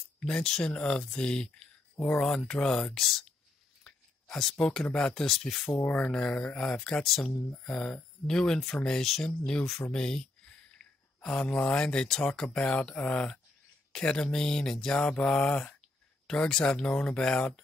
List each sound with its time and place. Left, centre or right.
0.4 s speech: centre
3.8 s a sound: centre
4.8 s speech: centre
5.9 s speech: centre
10.8 s a sound: centre
11.2 s speech: centre
12.5 s speech: left
13.9 s speech: centre